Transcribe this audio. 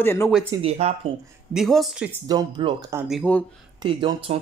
Dem know wetin dey happen. The whole street don block and the whole thing don turn.